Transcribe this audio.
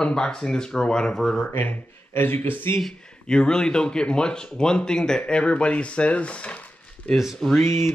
Unboxing this Growatt inverter, and as you can see, you really don't get much. One thing that everybody says is read